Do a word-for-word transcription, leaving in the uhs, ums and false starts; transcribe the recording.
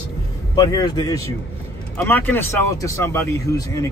But here's the issue. I'm not gonna sell it to somebody who's in a